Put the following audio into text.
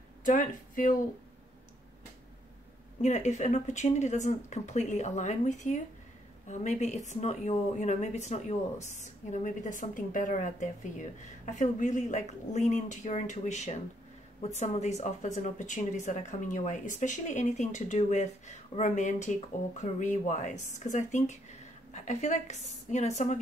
Don't feel, if an opportunity doesn't completely align with you, maybe it's not your, you know, maybe it's not yours. Maybe there's something better out there for you. I feel really like lean into your intuition with some of these offers and opportunities that are coming your way, especially anything to do with romantic or career-wise, because I feel like, some of